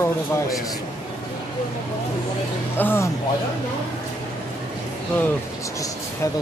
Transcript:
Devices. Oh, let's just have a